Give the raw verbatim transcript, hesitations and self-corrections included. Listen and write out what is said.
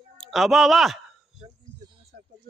आवा आवा।